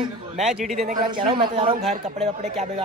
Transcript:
मैं जीडी देने के बाद कह रहा हूँ मैं तो जा रहा हूँ घर, कपड़े वपड़े क्या।